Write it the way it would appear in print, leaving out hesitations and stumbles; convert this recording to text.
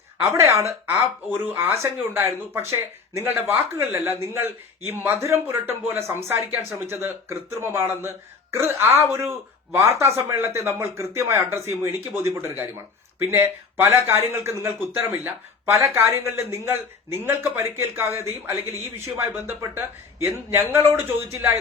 അവിടെയാണ് ആ ഒരു ആശങ്ക ഉണ്ടായിരുന്നു. പക്ഷേ നിങ്ങളുടെ വാക്കുകളിലല്ല, നിങ്ങൾ ഈ മധുരം പുരട്ടും പോലെ സംസാരിക്കാൻ ശ്രമിച്ചത് കൃത്രിമമാണെന്ന് ആ ഒരു വാർത്താ സമ്മേളനത്തെ നമ്മൾ കൃത്യമായി അഡ്രസ് ചെയ്യുമ്പോൾ എനിക്ക് ബോധ്യപ്പെട്ട ഒരു കാര്യമാണ്. പിന്നെ പല കാര്യങ്ങൾക്ക് നിങ്ങൾക്ക് ഉത്തരമില്ല. പല കാര്യങ്ങളിലും നിങ്ങൾക്ക് പരിക്കേൽക്കാതെയും അല്ലെങ്കിൽ ഈ വിഷയവുമായി ബന്ധപ്പെട്ട് ഞങ്ങളോട് ചോദിച്ചില്ല.